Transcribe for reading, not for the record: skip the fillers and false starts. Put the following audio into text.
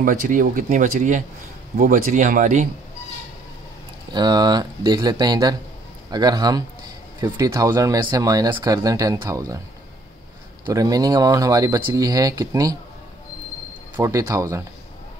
बच रही है वो कितनी बच रही है? वो बच रही है हमारी, देख लेते हैं इधर, अगर हम 50,000 में से माइनस कर दें 10,000 तो रिमेनिंग अमाउंट हमारी बच रही है कितनी? 40,000।